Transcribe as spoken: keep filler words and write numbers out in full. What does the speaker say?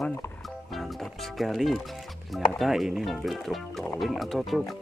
Mantap sekali. Ternyata ini mobil truk towing atau truk.